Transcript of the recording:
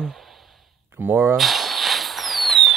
Gamora.